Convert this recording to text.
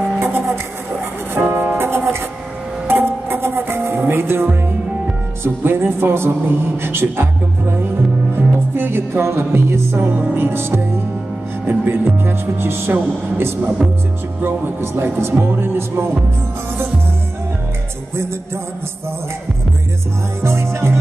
You made the rain, so when it falls on me, should I complain? Or feel you calling me, it's all on me to stay. And really catch what you show. It's my roots that you're growing, 'cause life is more than this moment. You are the light, so when the darkness falls, my greatest heights.